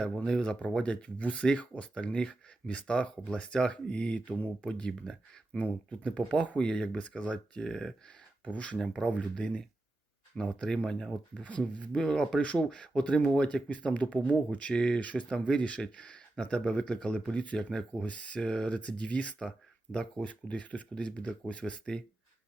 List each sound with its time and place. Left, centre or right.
0.3 s speech: centre
8.4 s speech: left
8.8 s speech: centre
9.0 s speech: left
10.6 s speech: centre
11.3 s speech: left
11.9 s speech: centre